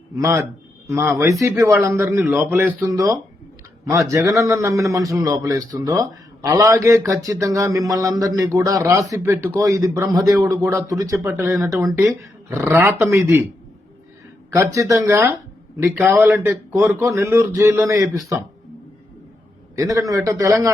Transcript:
మా వైసీపీ వాళ్ళందరినీ లోపలేస్తుందో, మా జగనన్న నమ్మిన మనుషులను లోపలేస్తుందో, అలాగే ఖచ్చితంగా మిమ్మల్ని అందరినీ కూడా రాసి పెట్టుకో. ఇది బ్రహ్మదేవుడు కూడా తుడిచిపెట్టలేనటువంటి రాత మీది. ఖచ్చితంగా నీకు కావాలంటే కోరుకో, నెల్లూరు జైల్లోనే వేపిస్తాం. ఎందుకంటే నువ్వు ఎట్ట తెలంగాణ.